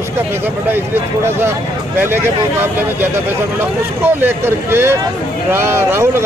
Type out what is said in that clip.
उसका पैसा बढ़ा, इसलिए थोड़ा सा पहले के मुकाबले में ज़्यादा पैसा मिला। उसको लेकर के राहुल।